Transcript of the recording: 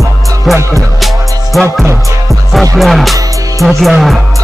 Fuck you. Fuck you. Fuck you. Fuck you.